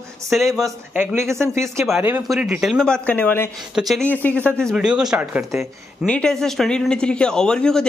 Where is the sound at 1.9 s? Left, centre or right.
Right.